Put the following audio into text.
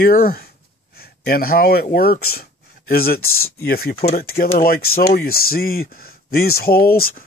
Here, and how it works is it's, if you put it together like so, you see these holes.